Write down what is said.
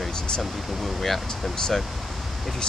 And some people will react to them. So if you